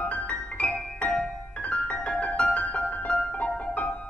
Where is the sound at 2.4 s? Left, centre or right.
Left.